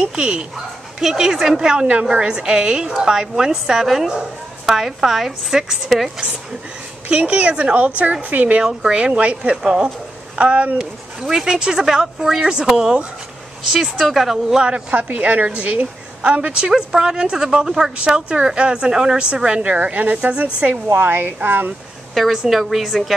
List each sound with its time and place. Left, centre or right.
0.0 s a woman's voice: centre
7.1 s speech: right
8.8 s a woman's voice: centre
11.1 s a woman's voice: centre
14.7 s a woman's voice: right
16.6 s a woman's voice: centre
17.9 s a woman's voice: right
20.6 s a woman's voice: right
22.1 s a woman's voice: centre